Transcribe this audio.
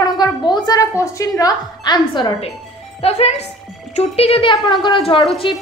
ଆପଣଙ୍କର ବହୁତ ସାରା କୋଶ୍ଚିନ୍ର ଆନ୍ସର ଅଟେ। ତ ଫ୍ରେଣ୍ଡସ୍, ଚୁଟି ଯଦି ଆପଣଙ୍କର ଝଡ଼ୁଛି।